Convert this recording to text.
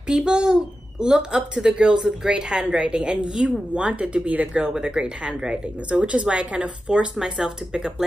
People look up to the girls with great handwriting, and you wanted to be the girl with a great handwriting. So which is why I kind of forced myself to pick up